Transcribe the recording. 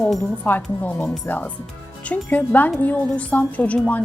Olduğunu farkında olmamız lazım. Çünkü ben iyi olursam çocuğum.